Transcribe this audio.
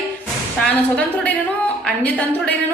తాను స్వతంత్రుడైనను అన్యతంత్రుడైనను.